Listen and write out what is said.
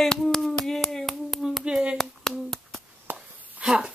Woo, yay, woo, yay, woo. Ha.